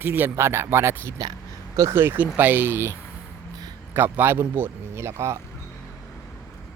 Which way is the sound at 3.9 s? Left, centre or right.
Right.